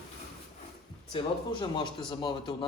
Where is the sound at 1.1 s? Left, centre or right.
Centre.